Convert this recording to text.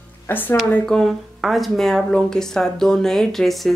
अस्सलाम वालेकुम। आज मैं आप लोगों के साथ दो नए ड्रेसेस।